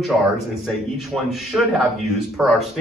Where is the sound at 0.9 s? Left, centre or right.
Centre.